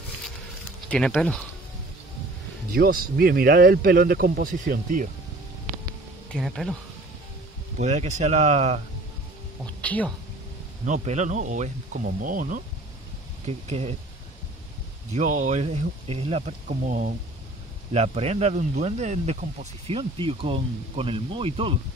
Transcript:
Tiene pelo. Dios mío, mirad el pelo en descomposición, tío. Tiene pelo. Puede que sea la... ¡Hostia! No, pelo no, o es como moho, ¿no? Que... Dios, es como la prenda de un duende en descomposición, tío, con el moho y todo.